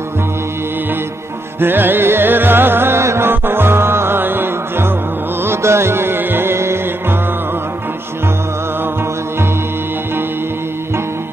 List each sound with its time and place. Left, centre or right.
1.6 s music: right
3.0 s music: right
3.3 s music: right